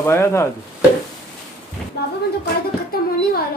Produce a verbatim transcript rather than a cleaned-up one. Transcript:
आया था आज? बाबा मैं तो कल तो खत्म होने वाला।